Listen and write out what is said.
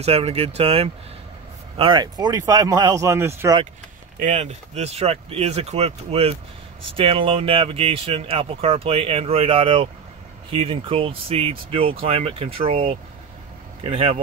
Having a good time. All right, 45 miles on this truck, and this truck is equipped with standalone navigation, Apple CarPlay, Android Auto, heat and cooled seats, dual climate control. Gonna have